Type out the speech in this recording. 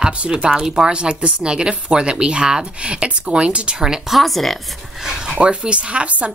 Absolute value bars like this -4 that we have, it's going to turn it positive. Or if we have something